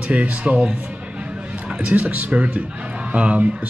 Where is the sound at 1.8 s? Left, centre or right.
Right.